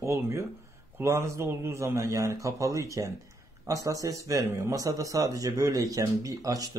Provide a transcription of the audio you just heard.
Olmuyor. Kulağınızda olduğu zaman, yani kapalı iken asla ses vermiyor. Masada sadece böyleyken bir açtım.